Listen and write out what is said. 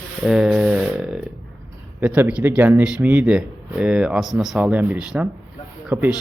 Ve tabii ki de genleşmeyi de aslında sağlayan bir işlem. Kapı.